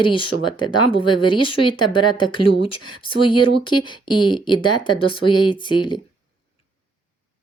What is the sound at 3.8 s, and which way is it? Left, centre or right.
Speech, centre.